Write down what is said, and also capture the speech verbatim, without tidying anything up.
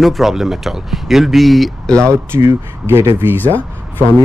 No problem at all. You'll be allowed to get a visa from.